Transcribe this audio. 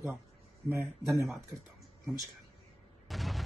का मैं धन्यवाद करता हूँ। नमस्कार।